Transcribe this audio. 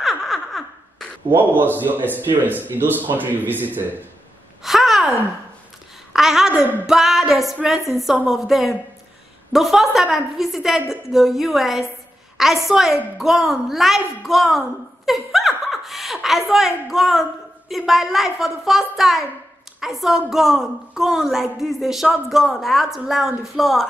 What was your experience in those countries you visited? I had a bad experience in some of them. The first time I visited the US, I saw a gun, live gun. I saw a gun in my life for the first time. I saw gun like this, they shot gun. I had to lie on the floor.